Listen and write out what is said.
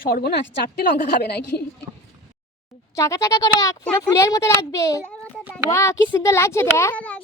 সর্বনাশ, চারটে লঙ্কা খাবে নাকি? চাকা চাকা করে রাখ, পুরো ফুলের মতো রাখবে। বাহ, কি সুন্দর লাগছে দেখ।